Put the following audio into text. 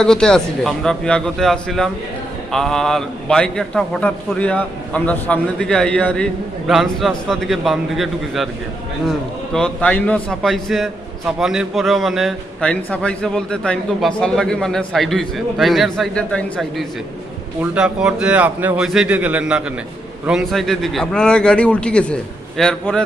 পিয়াগোতে আসিলেন? আমরা পিয়াগোতে আসিলাম, আর বাইক একটা হঠাৎ করিয়া আমরা সামনের দিকে আইয়ারি ব্রাঞ্চ রাস্তা দিকে বাম দিকে ঢুকে যার গিয়া। তো তাইনও চাপাইছে, চাপানির পরেও মানে তাইন চাপাইছে বলতে তাইন তো বাসার লাগি মানে সাইড হইছে, তাইনের সাইডে তাইন সাইড হইছে। উল্টা কর যে আপনি ওই সাইডে গেলেন না কেন, রং সাইডের দিকে। আপনারা গাড়ি উল্টি গেছে। এরপরে।